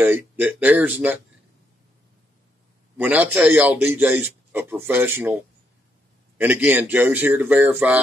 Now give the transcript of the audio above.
There's not, when I tell y'all DJ's a professional, and again, Joe's here to verify.